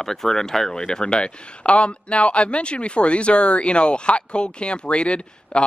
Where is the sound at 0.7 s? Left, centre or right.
Left.